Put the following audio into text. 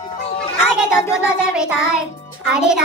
I get those goosebumps every time. I need.